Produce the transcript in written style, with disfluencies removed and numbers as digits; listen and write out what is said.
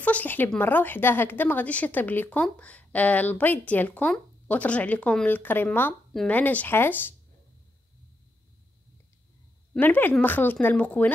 فوش الحليب مرة واحدة هكذا ما غاديش يطيب لكم البيض ديالكم وترجع لكم الكريمة ما نجحاش. من بعد ما خلطنا المكونات.